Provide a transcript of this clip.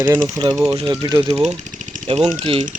রেণু ফুটাবো, video দেবো। এবং কি।